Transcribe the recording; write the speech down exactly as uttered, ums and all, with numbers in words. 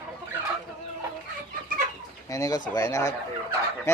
แม่นี้ก็สวยนะครับ